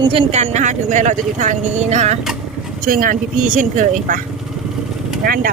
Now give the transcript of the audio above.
เช่นกันนะคะ ถึงแม้เราจะอยู่ทางนี้นะคะ ช่วยงานพี่ๆเช่นเคยปะ งานดับ